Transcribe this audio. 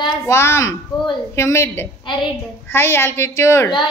Warm, Cool, humid, arid, high altitude. Low.